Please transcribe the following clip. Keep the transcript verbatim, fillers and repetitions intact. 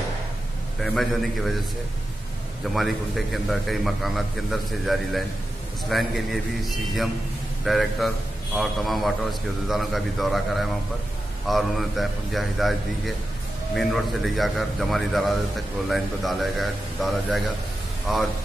Damage होने की वजह से जमाली कुंटे के अंदर कई मकानात के अंदर से जारी लाइन, उस लाइन के लिए भी सी G M director और तमाम वाटर वर्क्स के अहदेदारों का भी दौरा कराया वहाँ पर, और उन्होंने तयफ़ दिया, हिदायत दी कि मेन रोड से ले जाकर जमाली दरवाजे तक वो लाइन को डाला गया डाला जाएगा और।